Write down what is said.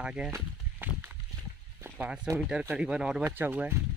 आ गए, 500 मीटर करीबन और बचा हुआ है।